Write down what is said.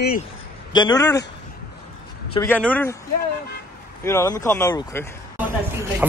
Get neutered? Should we get neutered? Yeah. You know, let me call Mel real quick. I'm